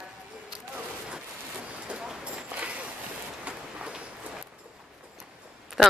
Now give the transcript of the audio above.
Don't.